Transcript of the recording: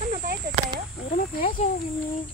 한번 봐야 될까요? 한번 봐야죠, 고객님.